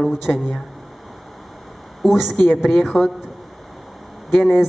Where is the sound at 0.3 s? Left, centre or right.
Left.